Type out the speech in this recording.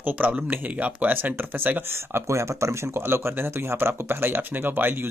आपको प्रॉब्लम नहीं आएगी, आपको ऐसा इंटरफेस आएगा, आपको यहाँ पर परमिशन को अलाउ कर देना है। तो यहाँ पर आपको पहला ही ऑप्शन आएगा वाइल।